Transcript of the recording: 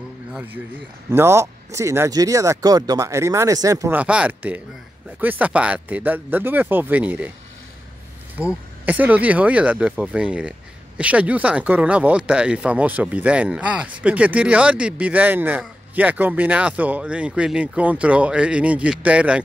In Algeria. No, sì, in Algeria d'accordo, ma rimane sempre una parte. Questa parte da dove può venire? Boh. E se lo dico io da dove può venire. E ci aiuta ancora una volta il famoso Biden. Ah, perché ti ricordi Biden che ha combinato in quell'incontro in Inghilterra?